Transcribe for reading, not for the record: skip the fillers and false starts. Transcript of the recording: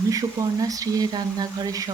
সুপর্ণা শ্রীয়ের রান্নাঘরে।